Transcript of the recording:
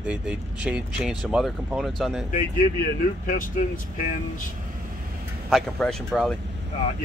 They change some other components on it? They give you new pistons, pins. High compression, probably?